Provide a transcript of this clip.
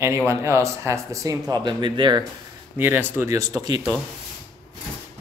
Anyone else has the same problem with their Niren Studios Tokito.